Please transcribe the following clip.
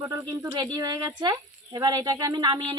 পটল কিন্তু রেডি হয়ে গেছে। এবার এটাকে আমি নামিয়ে।